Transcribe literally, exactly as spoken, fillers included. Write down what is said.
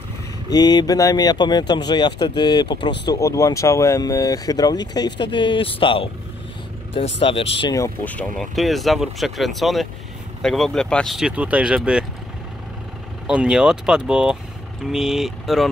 I bynajmniej ja pamiętam, że ja wtedy po prostu odłączałem hydraulikę i wtedy stał. Ten stawiacz się nie opuszczał. No, tu jest zawór przekręcony. Tak w ogóle patrzcie tutaj, żeby on nie odpadł, bo mi rączka.